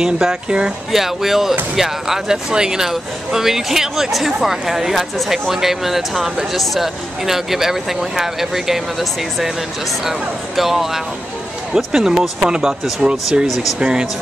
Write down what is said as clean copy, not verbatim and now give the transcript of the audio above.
Being back here? Yeah, I definitely, you know, I mean, you can't look too far ahead. You have to take one game at a time, but just to, you know, give everything we have every game of the season and just go all out. What's been the most fun about this World Series experience?